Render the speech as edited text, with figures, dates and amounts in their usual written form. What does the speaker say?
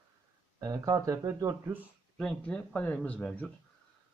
KTP 400 renkli panelimiz mevcut.